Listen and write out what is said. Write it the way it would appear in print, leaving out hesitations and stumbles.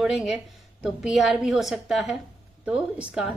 जोड़ेंगे तो PR भी हो सकता है, तो इसका।